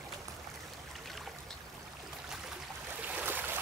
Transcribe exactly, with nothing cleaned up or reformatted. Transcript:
(no speech)